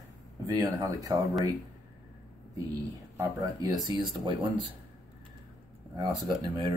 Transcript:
A video on how to calibrate the Opera ESCs, the white ones. I also got new motor.